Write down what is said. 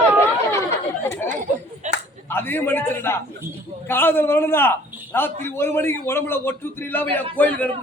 அதையும் மன்னிச்சிருடா. காதல் வரணும்னா ராத்திரி 1 மணிக்கு உடம்புல ஒற்று துணி இல்லாம என் கோயிலுக்கு அனுப்பு.